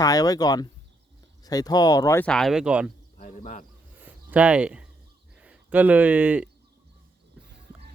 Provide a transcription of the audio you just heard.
ายไว้ก่อน ใส่ท่อร้อยสายไว้ก่อน ภายในบ้าน ใช่ ก็เลย